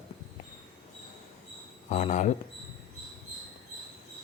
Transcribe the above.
ஆனால்.